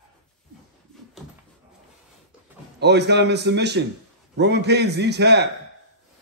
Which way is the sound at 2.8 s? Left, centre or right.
Right.